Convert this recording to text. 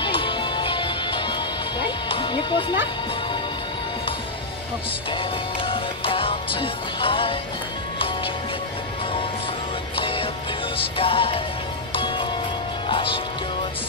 Yan? You post na? Standing on a mountain high, looking at the moon through a clear blue sky. I should go and